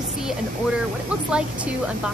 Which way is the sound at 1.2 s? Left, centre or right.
Centre.